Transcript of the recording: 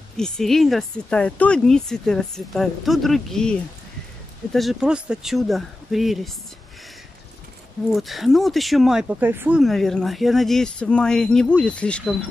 И сирень расцветает. То одни цветы расцветают, то другие. Это же просто чудо, прелесть. Вот. Ну вот еще май покайфуем, наверное. Я надеюсь, в мае не будет слишком.